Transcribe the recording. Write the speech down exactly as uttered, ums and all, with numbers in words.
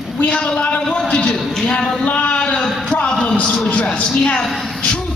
We have a lot of work to do. We have a lot of problems to address. We have truth.